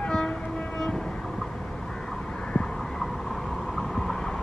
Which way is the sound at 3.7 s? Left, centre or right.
Centre.